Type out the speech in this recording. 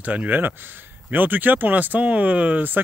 Annuel. Mais en tout cas, pour l'instant, ça